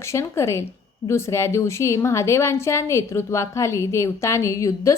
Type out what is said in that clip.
रक्षण करेल. दुसऱ्या दिवशी महादेवांच्या नेतृत्वाखाली देवतांनी युद्ध.